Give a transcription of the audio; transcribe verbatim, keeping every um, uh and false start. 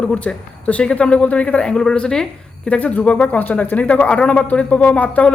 ঘুরছে। তো সেই ক্ষেত্রে আমরা বলতে পারি কি তার অ্যাঙ্গুলার ভেলোসিটি কি থাকছে? ধ্রুবক বা কনস্ট্যান্ট থাকছে। নেক্সট দেখো, আঠারো নম্বর, তড়িৎ প্রবাহ মাত্রা হলো।